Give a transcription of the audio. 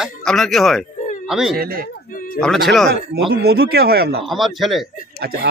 আপনার কি হয়? আমি আপনার ছেলে হয়? মধু কে হয় আপনার? আমার ছেলে। আচ্ছা।